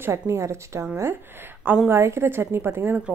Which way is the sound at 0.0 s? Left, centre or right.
Right.